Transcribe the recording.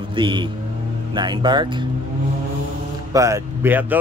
The Ninebark, but we have